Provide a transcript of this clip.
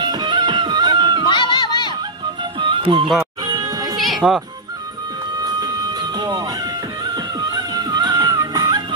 भयो।